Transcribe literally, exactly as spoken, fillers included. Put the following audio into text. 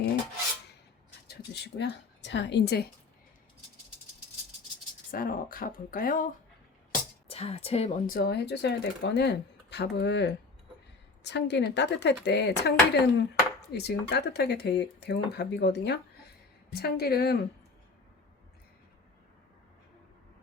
받쳐주시고요. 자, 이제 싸러 가볼까요? 자, 제일 먼저 해주셔야 될 거는 밥을 참기름 따뜻할 때, 참기름 지금 따뜻하게 데, 데운 밥이거든요. 참기름.